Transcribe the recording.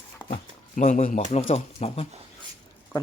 เบิ่ง เบิ่ง หมอบลงโซ่ หมอบก่อน